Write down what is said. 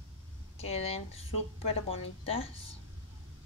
Queden súper bonitas.